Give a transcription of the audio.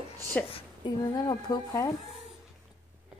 Shit, you little poop head.